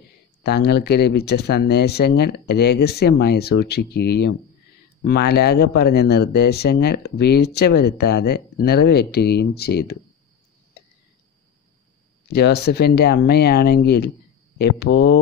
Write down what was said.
തങ്ങൾക്ക് ലഭിച്ച സന്ദേശങ്ങൾ രഹസ്യമായി സൂക്ഷിക്കുകയും മാലാഖ പറഞ്ഞ നിർദ്ദേശങ്ങൾ വീഴ്ച വരുത്താതെ നിറവേറ്റുകയും ചെയ്തു. ജോസഫിന്റെ അമ്മയാണെങ്കിൽ എപ്പോഴും